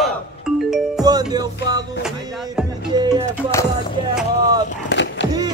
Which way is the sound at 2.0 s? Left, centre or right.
Centre.